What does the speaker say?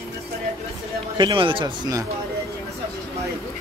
Klima da çalışsın ha.